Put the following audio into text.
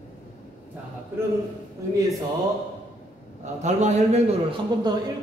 자, 그런 의미에서 달마 혈맥론을 한 번 더.